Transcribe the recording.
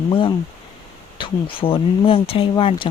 เมือง ทุ่งฝน เมืองไชยวานจัง